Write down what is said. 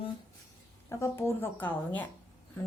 แล้วก็ปูนเก่าๆอย่างเงี้ย มัน